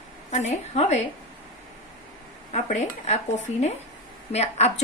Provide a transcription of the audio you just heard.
અને હવે આપણે આ કોફીને મેં આપ.